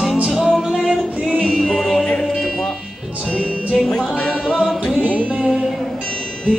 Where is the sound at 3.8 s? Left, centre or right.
Centre.